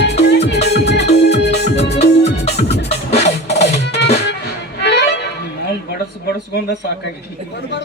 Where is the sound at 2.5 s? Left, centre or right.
Left.